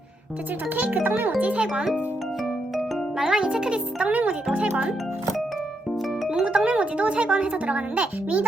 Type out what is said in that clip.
대출터 케이크 떡메모지 3권, 말랑이 체크리스트 떡메모지도 3권, 문구 떡메모지도 3권 해서 들어가는데 미니.